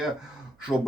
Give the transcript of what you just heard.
Щоб.